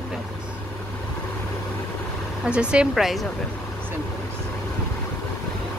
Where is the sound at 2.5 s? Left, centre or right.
Centre.